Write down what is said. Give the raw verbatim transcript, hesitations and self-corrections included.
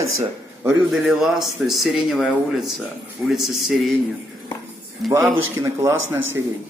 Рю де Лилас, то есть Сиреневая улица, улица с сиренью. Бабушкина классная сирень.